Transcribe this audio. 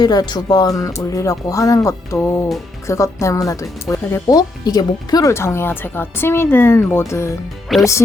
일주일에 2번 올리려고 하는 것도 그것 때문에도 있고, 그리고 이게 목표를 정해야 제가 취미든 뭐든 열심히.